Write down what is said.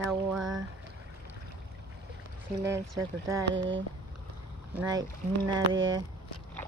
Agua, silencio total, no hay nadie.